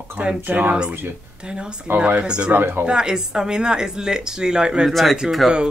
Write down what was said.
What kind of genre would you? Don't ask him that Oh, I opened the rabbit hole. That is, I mean, that is literally like red rag to a bull.